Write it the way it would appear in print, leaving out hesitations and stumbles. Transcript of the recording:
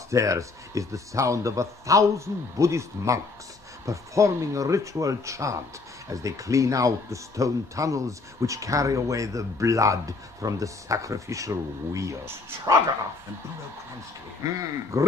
Upstairs is the sound of 1,000 Buddhist monks performing a ritual chant as they clean out the stone tunnels which carry away the blood from the sacrificial wheel. Stroganoff and Bruno Kransky.